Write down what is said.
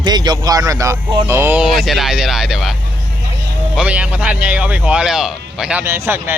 เพลงจบก่อนมันเนาะโอ้เสียดายเสียดายแต่ว่า ว่าเป็นยังประธานใหญ่เขาไปขอแล้วประธานใหญ่สั่งได้